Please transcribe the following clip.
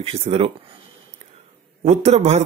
ವೀಕ್ಷಿಸಿದರು. ಉತ್ತರ ಭಾರತ.